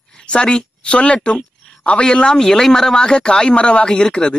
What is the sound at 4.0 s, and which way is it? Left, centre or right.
Speech, centre.